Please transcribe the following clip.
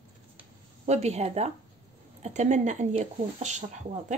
وبهذا أتمنى أن يكون الشرح واضح.